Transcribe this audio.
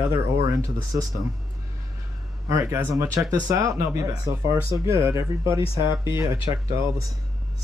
Other ore into the system. All right, guys, I'm gonna check this out and I'll be back. So far, so good. Everybody's happy. I checked all the